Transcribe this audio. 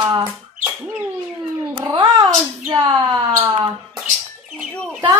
Rosa.